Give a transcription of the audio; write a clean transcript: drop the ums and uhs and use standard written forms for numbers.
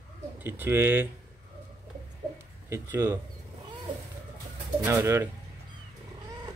ചിച്ചുവേ, ചിച്ചു, എന്നാ പരിപാടി?